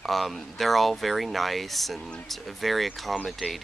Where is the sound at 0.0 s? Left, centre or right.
Centre.